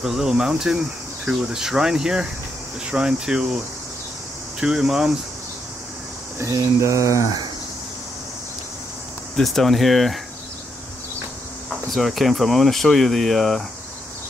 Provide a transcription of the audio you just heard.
A little mountain to the shrine here, the shrine to two imams, and this down here is where I came from. I want to show you the